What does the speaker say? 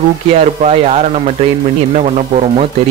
ரூக்கியா இருப்பா, யாரை நம்ம ட்ரெயின் பண்ணி என்ன பண்ண போறோமோ தெரியல.